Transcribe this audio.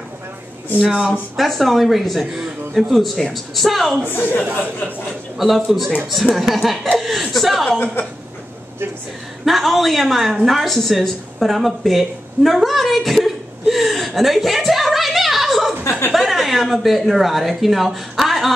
No, that's the only reason. And food stamps. So, I love food stamps. So, not only am I a narcissist, but I'm a bit neurotic. I know you can't tell right now, but I am a bit neurotic, you know.